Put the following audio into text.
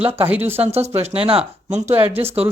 तुला काही दिवसांचाच प्रश्न आहे ना, मग तू ॲडजस्ट करू.